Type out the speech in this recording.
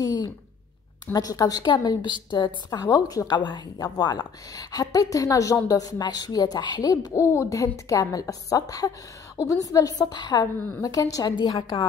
ما تلقاوش كامل باش تسقهوا وتلقاوها هي. Voilà، حطيت هنا jaune d'œuf مع شوية تاع حليب ودهنت كامل السطح. وبالنسبة للسطح ما كانش عندي هكا.